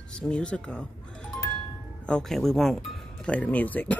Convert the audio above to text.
It's musical. Okay, we won't play the music.